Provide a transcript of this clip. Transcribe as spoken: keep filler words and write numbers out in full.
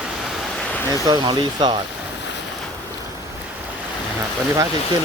ในโซนของรีสอร์ท นะครับวันนี้พระอาทิตย์ขึ้น